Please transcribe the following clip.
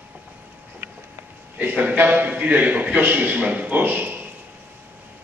Έχει τα δικά του κριτήρια για το ποιος είναι σημαντικός.